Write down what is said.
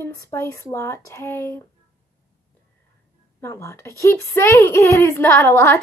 Spice latte. Not latte. I keep saying it is not a latte.